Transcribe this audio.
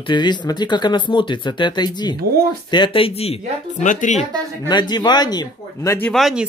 Ты видишь, смотри, как она смотрится, ты отойди. Босс. Ты отойди. Я тут смотри, на диване.